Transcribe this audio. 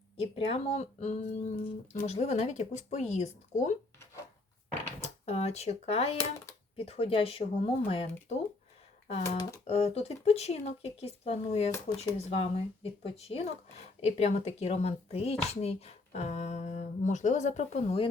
І прямо, можливо, навіть якусь поїздку чекає підходящого моменту. Тут відпочинок якийсь планує, хоче з вами відпочинок, і прямо такий романтичний, можливо, запропонує.